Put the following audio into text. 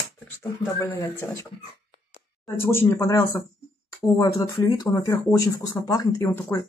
Так что довольна я оттеночком. Кстати, очень мне понравился вот этот флюид. Он, во-первых, очень вкусно пахнет, и он такой